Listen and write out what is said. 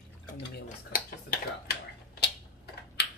When the meal is cooked, just a drop more.